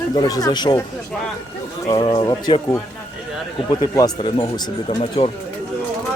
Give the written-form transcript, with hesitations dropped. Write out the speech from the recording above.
До речі, зайшов в аптеку купити пластири, ногу собі там натер.